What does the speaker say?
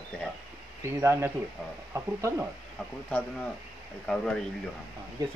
සීනි දාන්න නැතුව. හකුරුත් හදනවද? හකුරුත් හදනවා කවුරු හරි ඉල්ලුවහම. ඒ.